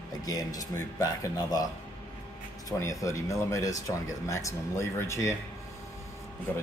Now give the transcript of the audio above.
Again, just move back another 20 or 30 millimeters, trying to get the maximum leverage here. We've got a